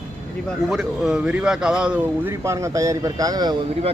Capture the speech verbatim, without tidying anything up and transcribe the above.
உபரி விரிவாக்க, அதாவது உதிரி பாகங்கள் தயாரிப்பதற்காக விரிவாக்க.